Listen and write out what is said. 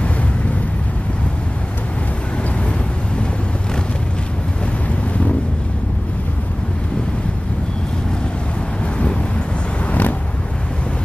(no speech)